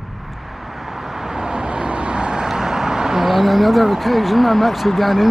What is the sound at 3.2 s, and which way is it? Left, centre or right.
Speech, centre.